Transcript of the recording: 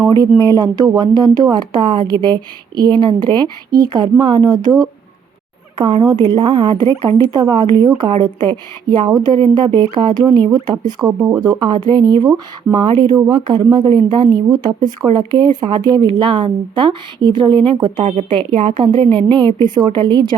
ನೋಡಿದ ಮೇಲಂತೂ ಒಂದಂತೂ ಅರ್ಥ ಆಗಿದೆ, ಏನಂದರೆ ಈ ಕರ್ಮ ಅನ್ನೋದು ಕಾಣೋದಿಲ್ಲ, ಆದರೆ ಖಂಡಿತವಾಗ್ಲಿಯೂ ಕಾಡುತ್ತೆ. ಯಾವುದರಿಂದ ಬೇಕಾದರೂ ನೀವು ತಪ್ಪಿಸ್ಕೋಬಹುದು, ಆದರೆ ನೀವು ಮಾಡಿರುವ ಕರ್ಮಗಳಿಂದ ನೀವು ತಪ್ಪಿಸ್ಕೊಳ್ಳೋಕ್ಕೆ ಸಾಧ್ಯವಿಲ್ಲ ಅಂತ ಇದರಲ್ಲಿನೇ ಗೊತ್ತಾಗುತ್ತೆ. ಯಾಕಂದರೆ ನಿನ್ನೆ ಎಪಿಸೋಡಲ್ಲಿ.